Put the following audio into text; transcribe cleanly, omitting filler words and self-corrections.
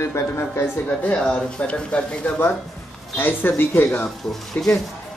Pattern आप कैसे काटे, और पैटर्न काटने के बाद ऐसा दिखेगा आपको, ठीक है।